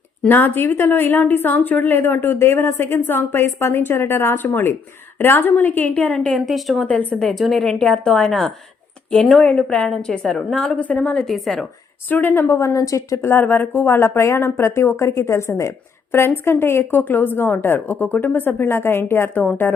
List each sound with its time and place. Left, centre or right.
0.3 s a woman's voice: left
4.4 s a woman's voice: left
6.3 s a woman's voice: centre
9.4 s speech: centre
9.9 s a woman's voice: centre
11.3 s a woman's voice: centre
12.0 s a woman's voice: left
12.5 s speech: left
13.2 s speech: left
16.1 s a woman's voice: left